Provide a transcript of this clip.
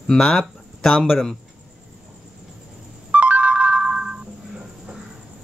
Map Tambaram.